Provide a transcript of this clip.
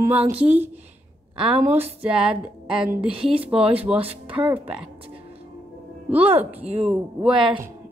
Monkey, Amos said, and his voice was perfect. Look, you were.